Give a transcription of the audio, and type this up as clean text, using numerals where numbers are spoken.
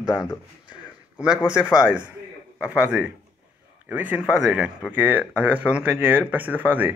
Dando. Como é que você faz para fazer? Eu ensino a fazer, gente, porque às vezes a pessoa não tem dinheiro e precisa fazer.